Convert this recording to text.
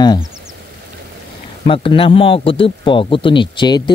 Mas nag hmo kuv twb pom kuv tus niam tsev twb.